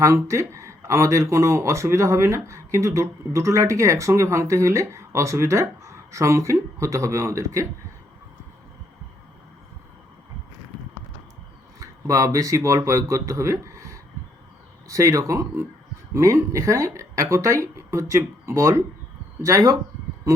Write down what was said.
ভাঙতে আমাদের কোনো অসুবিধা হবে না, কিন্তু দুটো লাঠিকে একসঙ্গে ভাঙতে হলে অসুবিধার সম্মুখীন হতে হবে আমাদেরকে, বা বেশি বল প্রয়োগ করতে হবে। সেই রকম মেন এখানে একতাই হচ্ছে বল। যাই হোক।